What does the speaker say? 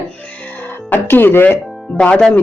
ಅಕ್ಕಿ ಇದೆ, ಬಾದಾಮಿ.